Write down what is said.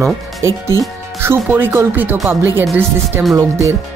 একটি সুপরিকল্পিত public address system লোকদের।